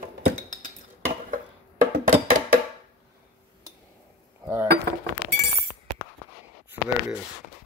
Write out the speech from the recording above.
All right. So there it is.